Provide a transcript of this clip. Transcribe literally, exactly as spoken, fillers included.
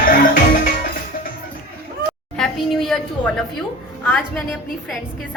Happy New Year to all of you. आज मैंने अपनी फ्रेंड्स के।